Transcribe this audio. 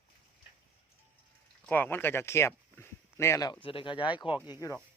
คอกมันก็จะแคบแน่แล้ว สิได้ขยายคอกอีกอยู่ดอก